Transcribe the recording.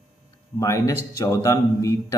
-14 metre.